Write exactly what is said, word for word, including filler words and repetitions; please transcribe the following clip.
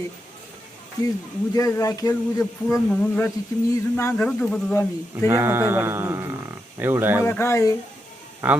ती उद्या राखेल, उद्या पुरण म्हणून रात्री चिमणी इथून अंधारात झोपत होतो आम्ही, तरी आम्हाला काही वाटत नव्हतं. हा, एवढं आहे. मला काय आहे?